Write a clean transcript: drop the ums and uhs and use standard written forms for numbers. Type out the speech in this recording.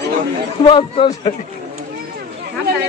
बस।